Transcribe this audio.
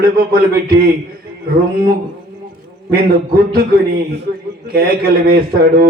బొబ్బలు పెట్టి రొమ్ము మీద గుద్దుకొని కేకలు వేస్తాడు.